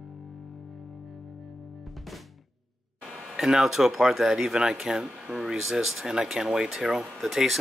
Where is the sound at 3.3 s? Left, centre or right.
Centre.